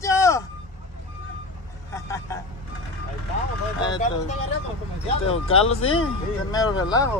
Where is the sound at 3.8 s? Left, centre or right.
Centre.